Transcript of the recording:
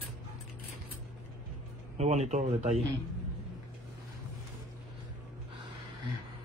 Muy bonito detalle.